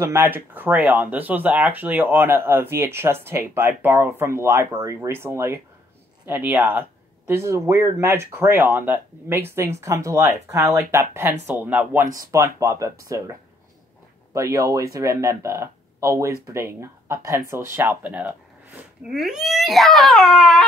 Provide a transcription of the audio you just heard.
A magic crayon. This was actually on a VHS tape I borrowed from the library recently. And yeah, this is a weird magic crayon that makes things come to life. Kind of like that pencil in that one SpongeBob episode. But you always remember, always bring a pencil sharpener. Yeah!